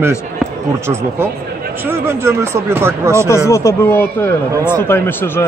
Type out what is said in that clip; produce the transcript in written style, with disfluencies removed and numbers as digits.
Kurcze złoto? Czy będziemy sobie tak właśnie... No to złoto było tyle, więc tutaj myślę, że